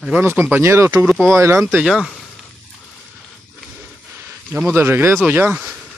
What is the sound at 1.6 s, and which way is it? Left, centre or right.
Speech, centre.